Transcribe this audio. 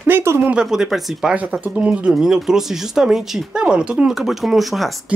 Nem todo mundo vai poder participar, já tá todo mundo dormindo. Eu trouxe justamente, né, mano, todo mundo acabou de comer um churrasquinho.